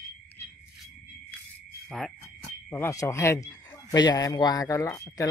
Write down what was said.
Đấy, đó là số hên. Bây giờ em qua cái.